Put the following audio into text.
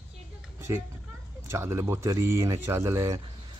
Sì, c'ha delle botterine, c'ha delle.